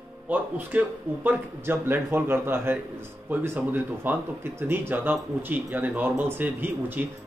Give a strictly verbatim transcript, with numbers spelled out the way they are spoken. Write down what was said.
और उसके ऊपर जब लैंडफॉल करता है कोई भी समुद्री तूफान तो कितनी ज़्यादा ऊंची यानी नॉर्मल से भी ऊंची।